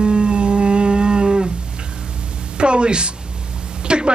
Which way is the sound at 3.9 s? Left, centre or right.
Right.